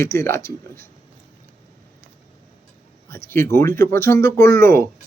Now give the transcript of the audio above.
যেতে রাজি নয়। আজকে গৌরীকে পছন্দ করলো।